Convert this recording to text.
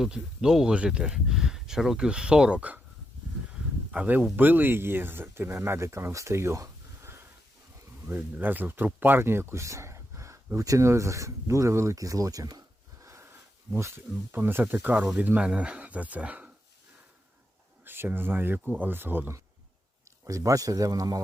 Тут довго жити, ще років 40. А ви вбили її з тими медиками в Стрию. Ви везли в трупарню якусь. Ви вчинили дуже великий злочин. Мусите понесете кару від мене за це. Ще не знаю яку, але згодом. Ось бачите, де вона мала.